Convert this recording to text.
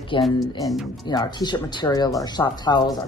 And you know, our t-shirt material, our shop towels, our